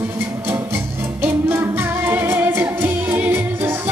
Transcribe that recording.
In my eyes, it tears.